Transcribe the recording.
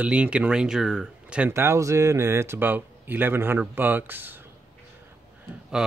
The Lincoln Ranger 10,000, and it's about 1,100 bucks.